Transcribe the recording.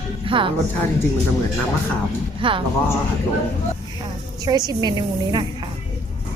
ค่ะ แต่ว่ารสชาติจริงๆมันจะเหมือนน้ำมะขาม ค่ะ แล้วก็อัดลม ค่ะ ช่วยชิมเมนูนี้หน่อยค่ะ